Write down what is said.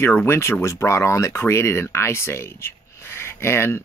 Winter was brought on that created an ice age. And